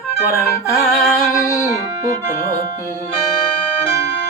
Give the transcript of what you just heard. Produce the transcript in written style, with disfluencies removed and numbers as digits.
บ่ดังทางผู้ผลล้น